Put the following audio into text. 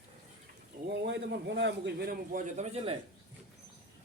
હોય તો મને ફોન આવ્યો મુકેશભાઈને, હું પહોંચ્યો. તમે કેટલે?